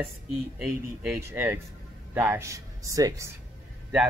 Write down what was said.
SE80HX-6. That